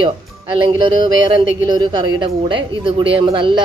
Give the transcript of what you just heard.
അല്ലെങ്കിൽ ഒരു വേറെ എന്തെങ്കിലും ഒരു കറിയുടെ കൂടെ ഇത് കൂടി ആകുമ്പോൾ നല്ല